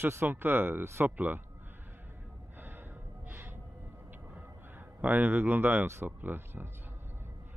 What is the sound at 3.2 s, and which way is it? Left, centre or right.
Music, right.